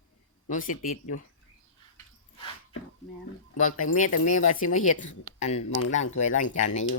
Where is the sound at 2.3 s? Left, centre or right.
Centre.